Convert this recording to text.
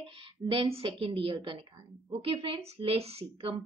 Then second year का निकालेंगे। Okay friends, let's see.